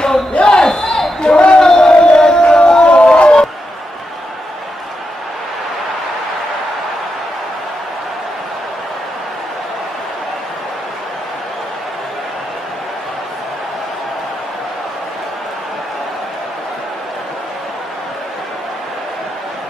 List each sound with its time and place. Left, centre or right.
0.3 s crowd: left
0.6 s a sound: centre
1.6 s crowd: centre